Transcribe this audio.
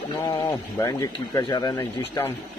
No, będzie kilka ziarenek gdzieś tam.